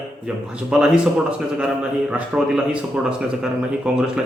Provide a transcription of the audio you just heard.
म्हणजे भाजपालाही सपोर्ट असण्याचं कारण नाही, राष्ट्रवादीलाही सपोर्ट असण्याचं कारण नाही, काँग्रेसला.